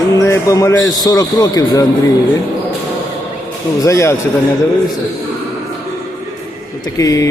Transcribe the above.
Не помиляюсь, 40 років вже Андрієві. Ну, в заявці там я дивився. Такий.